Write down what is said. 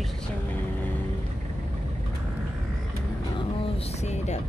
Oh, see the